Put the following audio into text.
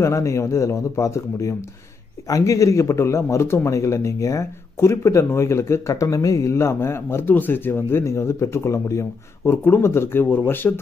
வேணால் நீங்கள் வந்து இதில் வந்து பார்த்துக்க முடியும். அங்கீகரிக்கப்பட்டுள்ள மருத்துவமனைகளை நீங்கள் குறிப்பிட்ட நோய்களுக்கு கட்டணமே இல்லாமல் மருத்துவ சிகிச்சை வந்து நீங்கள் வந்து பெற்றுக்கொள்ள முடியும். ஒரு குடும்பத்திற்கு ஒரு வருஷத்துக்கு.